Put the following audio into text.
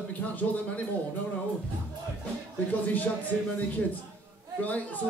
We can't show them anymore, no, no. Because he shagged too many kids. Right, so.